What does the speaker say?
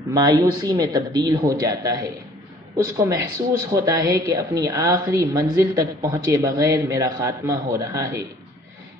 मायूसी में तब्दील हो जाता है। उसको महसूस होता है कि अपनी आखिरी मंजिल तक पहुँचे बगैर मेरा ख़ात्मा हो रहा है।